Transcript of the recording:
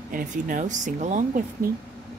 And if you know, sing along with me.